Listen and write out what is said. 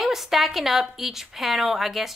They were stacking up each panel, I guess.